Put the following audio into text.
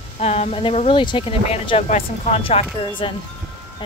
And they were really taken advantage of by some contractors and